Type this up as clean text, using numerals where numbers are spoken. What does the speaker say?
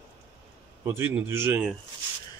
Вот видно движение.